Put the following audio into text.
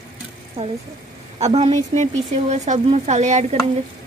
अब हम इसमें पीसे हुए सब मसाले ऐड करेंगे।